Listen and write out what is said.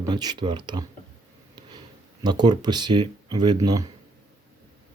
1/4. На корпусі видно.